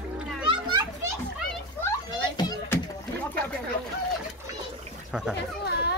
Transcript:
Okay.